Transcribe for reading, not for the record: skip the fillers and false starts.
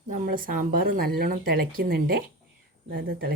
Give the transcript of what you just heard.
നമ്മൾ സാമ്പാർ നല്ലോണം തിളയ്ക്കുന്നുണ്ട്. അതായത്.